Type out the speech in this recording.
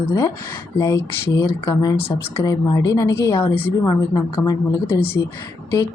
Like, share, comment, subscribe ಮಾಡಿ. ನನಗೆ ಯಾವ ರೆಸಿಪಿ ಮಾಡಬೇಕು ನಮ್ಮ ಕಮೆಂಟ್ ಮೂಲಕ ತಿಳಿಸಿ. ಟೇಕ್.